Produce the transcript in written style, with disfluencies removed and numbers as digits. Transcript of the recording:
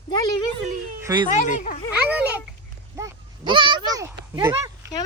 झाली, विजली. विजली. अजून एक. दे.